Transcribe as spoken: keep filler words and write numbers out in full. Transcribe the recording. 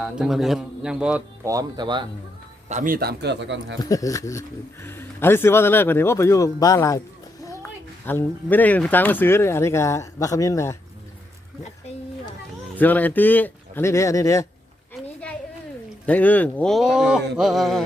ยังยังยังบ่พร้อมแต่ว่า ตามมีตามเกิดซะก่อนครับ อันนี้ซื้อว่าจะเลิกกว่านี้ว่าไปอยู่บ้านลาย อันไม่ได้จ้างมาซื้อเลยอันนี้ก็บาคามินนะ อาตีเหรอ ซื้ออะไรแอนตี้อันนี้เด้อันนี้เด้ อันนี้ยายอึ่ง ยายอึ้งโอ้เออเออ